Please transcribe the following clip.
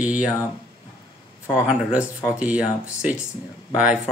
446 by.